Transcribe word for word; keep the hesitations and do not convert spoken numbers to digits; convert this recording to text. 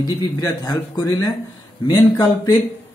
D P বিৰাট help কৰিলে। Main culprit.